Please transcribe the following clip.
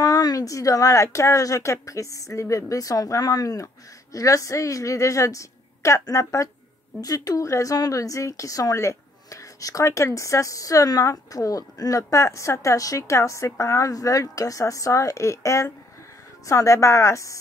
Midi devant la cage de Caprice. Les bébés sont vraiment mignons. Je le sais, je l'ai déjà dit. Kat n'a pas du tout raison de dire qu'ils sont laids. Je crois qu'elle dit ça seulement pour ne pas s'attacher car ses parents veulent que sa sœur et elle s'en débarrassent.